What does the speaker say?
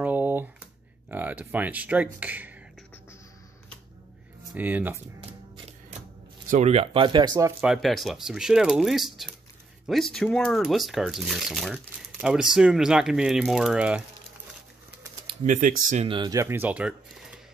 Defiant Strike, and nothing. So what do we got? 5 packs left? 5 packs left. So we should have at least 2 more list cards in here somewhere. I would assume there's not going to be any more mythics in Japanese alt art.